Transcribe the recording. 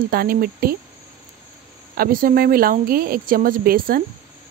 मुल्तानी मिट्टी। अब इसमें मैं मिलाऊंगी 1 चम्मच बेसन।